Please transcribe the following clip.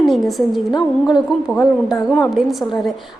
நீங்கள் செஞ்சீங்கன்னா உங்களுக்கும் புகழ் உண்டாகும் அப்படின்னு சொல்கிறாரு.